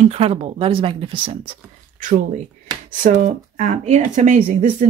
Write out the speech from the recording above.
Incredible. That is magnificent, truly. So yeah, it's amazing. This